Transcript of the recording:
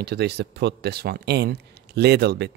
To do is to put this one in little bit.